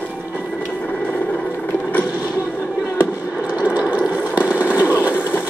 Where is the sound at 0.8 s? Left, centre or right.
Left.